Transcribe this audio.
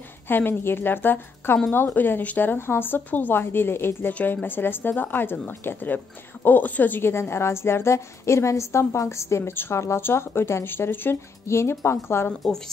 Həmin yerlərdə kommunal ödənişlərin hansı pul vahidi ilə ediləcəyi məsələsinə də aydınlıq gətirib. O, sözü gedən ərazilərdə Ermənistan bank sistemi çıxarılacaq, ödənişlər üçün yeni bankların ofisləri